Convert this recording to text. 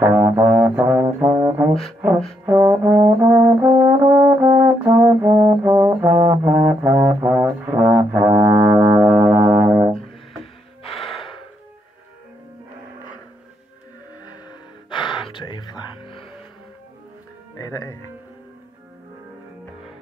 Up to A flat. A to A.